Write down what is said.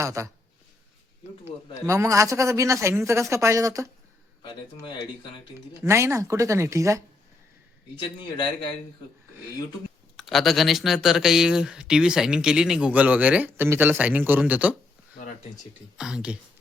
होता. युट्यूबवर. मग असं कसं बिना सायनिंगचं कसं काय पाहिलं जातं? पहिले तुम्ही आयडी कनेक्टिंग दिलं. नाही ना, कुठे कनेक्ट? ठीक आहे. हिच्यात नाही, डायरेक्ट आयडी युट्यूब. आता गणेशनं तर काही टीव्ही सायनिंग केली नाही गुगल वगैरे, तर मी त्याला सायनिंग करून देतो. मराठी सिटी. हा, घे.